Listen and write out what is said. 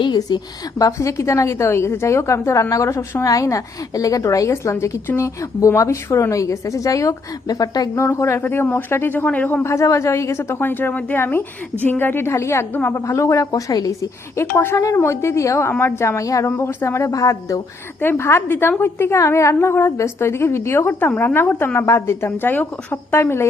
গেছি, ভাবছি যে কিতা না কিতা হয়ে গেছে। যাই হোক, আমি তো রান্না করা সবসময় আই না, এর লেগে ডরাই গেছিলাম যে কিচ্ছু নি বোমা বিস্ফোরণ হয়ে গেছে। আচ্ছা যাই হোক, ব্যাপারটা ইগনোর করে। এরপর থেকে মশলাটি যখন এরকম ভাজা ভাজা হয়ে গেছে, তখন এটার মধ্যে আমি ঝিঙ্গাটি ঢালিয়ে একদম আবার ভালো করে কষাই লইছি। এই কষানোর মধ্যে দিয়েও আমার জামাইয়া আরম্ভ করছে আমার ভাত দেও। তাই ভাত দিতাম কই থেকে, আমি রান্না করার ব্যস্ত, এদিকে ভিডিও করতাম, রান্না করতাম না ভাত দিতাম। যাই হোক, সপ্তাহে মিলাই।